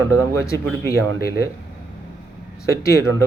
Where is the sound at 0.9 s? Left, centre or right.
Left.